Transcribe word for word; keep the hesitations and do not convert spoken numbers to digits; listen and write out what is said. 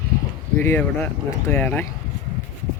Video ഇവിടെ നിർത്തുകയാണ്.